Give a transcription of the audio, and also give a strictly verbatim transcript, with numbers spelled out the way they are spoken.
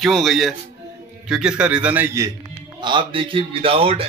क्यों हो गई है? क्योंकि इसका रीज़न है ये, आप देखिए विदाउट।